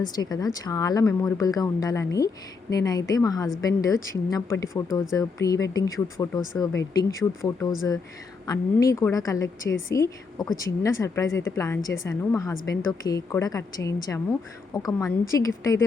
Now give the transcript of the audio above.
Day కదా, చాలా మెమొరబుల్గా ఉండాలని నేనైతే మా హస్బెండ్ చిన్నప్పటి photos, pre wedding shoot photos, wedding shoot photos అన్నీ కూడా కలెక్ట్ చేసి ఒక చిన్న సర్ప్రైజ్ అయితే ప్లాన్ చేశాను. మా హస్బెండ్తో కేక్ కూడా కట్ చేయించాము. ఒక మంచి గిఫ్ట్ అయితే.